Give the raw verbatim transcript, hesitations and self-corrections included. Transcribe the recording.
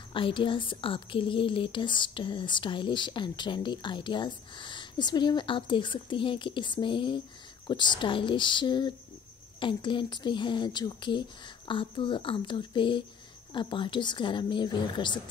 Ideas आपके लिए, latest stylish and trendy ideas। इस वीडियो में आप देख सकती हैं कि इसमें कुछ स्टाइलिश एंकलेट्स भी हैं जो कि आप आमतौर पे पार्टीज़ वगैरह में वेयर कर सकते।